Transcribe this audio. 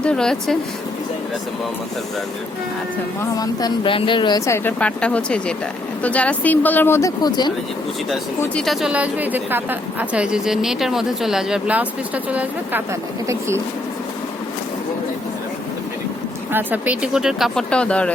রয়েছে। এটা আছে মহামান্তার ব্র্যান্ডের। আচ্ছা, মহামন্থান ব্র্যান্ডের রয়েছে। আর এটার পাটটা হচ্ছে যেটা, তো যারা সিম্পলের মধ্যে খোঁজেন, আর এই যে কুচিটা আছে, কুচিটা চলে আসবে এই যে কাতা। আচ্ছা, এই যে নেটের মধ্যে চলে আসবে, আর ব্লাউজ পিসটা চলে আসবে কাতানে। এটা কি? আচ্ছা, পেটিকোটের কাপড়টাও দেওয়া।